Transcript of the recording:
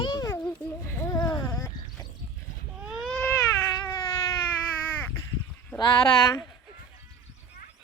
రారా.